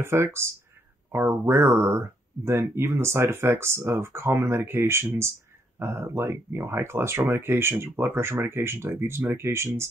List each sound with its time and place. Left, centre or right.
0.0 s speech: right